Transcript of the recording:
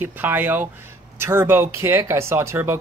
Pio, Turbo Kick. I saw Turbo